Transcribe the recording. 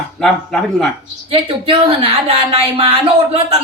รำให้ดูหน่อย เจ๊จุกเจ้าสนาดานายมาโนดรัต